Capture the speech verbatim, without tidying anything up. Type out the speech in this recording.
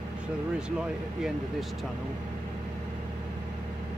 So there is light at the end of this tunnel.